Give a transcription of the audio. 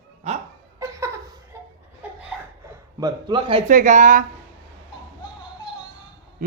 हा, बर, तुला खायचंय का?